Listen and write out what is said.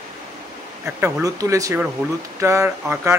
একটা হলুদ তুলেছি, এবার হলুদটার আকার।